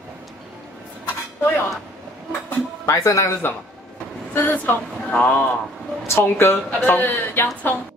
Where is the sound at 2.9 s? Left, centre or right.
Left.